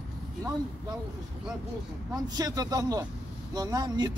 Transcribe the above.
Нам дал работу, нам все это дано, но нам не.